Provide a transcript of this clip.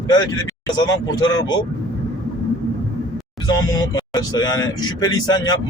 Belki de bir kazadan kurtarır bu. Bir zaman bunu unutma arkadaşlar. Yani şüpheliysen yapma.